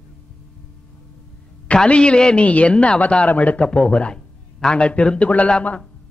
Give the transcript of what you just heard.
கலியிலே நீ என்ன அவதாரம் எடுக்கப் போகிறாய்? நாங்கள் தெரிந்து கொள்ளலாமா?